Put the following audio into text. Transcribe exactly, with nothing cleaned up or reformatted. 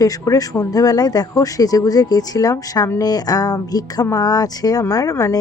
শেষ করে সন্ধেবেলায় দেখো সেজেগুজে গেছিলাম, সামনে ভিক্ষা মা আছে আমার, মানে।